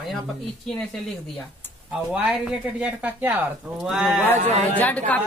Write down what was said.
यहाँ पर इस चिन्ह से लिख दिया। और Y related Z का क्या अर्थ? जेड का।